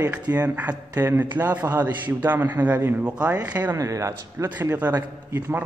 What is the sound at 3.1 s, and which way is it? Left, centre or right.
Speech, centre.